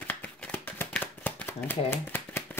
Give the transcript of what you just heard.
Okay.